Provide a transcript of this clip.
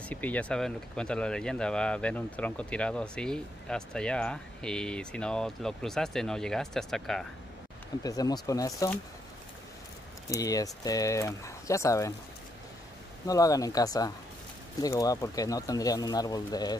Principio ya saben lo que cuenta la leyenda, va a ver un tronco tirado así hasta allá y si no lo cruzaste no llegaste hasta acá. Empecemos con esto y ya saben, no lo hagan en casa, digo, porque no tendrían un árbol de